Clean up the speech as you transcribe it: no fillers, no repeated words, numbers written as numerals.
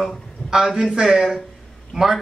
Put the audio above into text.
Aldwin Fer, Mark.